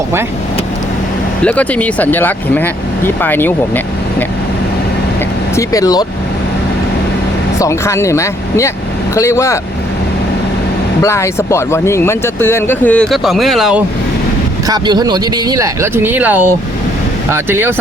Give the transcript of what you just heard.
ไหม แล้วก็จะมีสัญลักษณ์เห็นไหมฮะที่ปลายนิ้วผมเนี่ย ที่เป็นรถ สองคันเห็นไหมเนี่ยเขาเรียกว่า blind spot warning มันจะเตือนก็คือก็ต่อเมื่อเรา ขับอยู่ถนนดีๆนี่แหละ แล้วทีนี้เรา จะเลี้ยว